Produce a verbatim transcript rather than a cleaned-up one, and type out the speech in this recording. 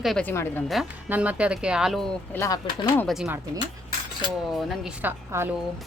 ಬಜ್ಜಿ ಮಾಡಿದ್ರಂದರೆ ನಾನು ಮತ್ತೆ ಅದಕ್ಕೆ ಆಲೂ ಎಲ್ಲ ಹಾಕ್ಬಿಟ್ಟು ಬಜ್ಜಿ ಮಾಡ್ತೀನಿ. ಸೊ ನನಗಿಷ್ಟ ಆಲೂ.